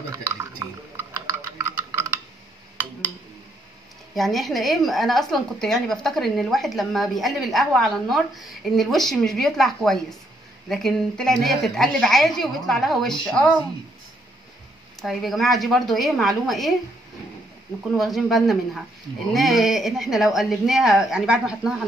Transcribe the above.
تقلبتين. يعني إحنا إيه، أنا أصلا كنت يعني بفتكر ان الواحد لما بيقلب القهوة على النار ان الوش مش بيطلع كويس، لكن طلع ان هي بتتقلب عادي وبيطلع لها وش. بيزيد. طيب يا جماعة دي برضو إيه معلومة إيه نكون واخدين بالنا منها، ان إحنا لو قلبناها يعني بعد ما حطيناها على.